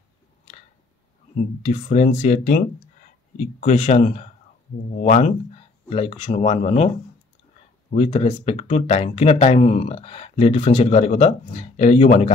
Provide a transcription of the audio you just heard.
Differentiating equation 1, यसलाई equation 1 भनौँ, with respect to time. किन टाइमले डिफ्रेन्सिएट गरेको त? यो भनेको।